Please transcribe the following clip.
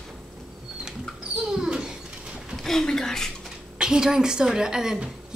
Oh my gosh. He drank soda and then